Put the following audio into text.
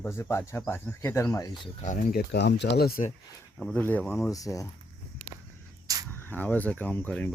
પછી પાછા પાછા ખેતરમાં આવીશું, કારણ કે કામ ચાલે છે. આ બધું લેવાનું છે, આવે છે કામ કરીને.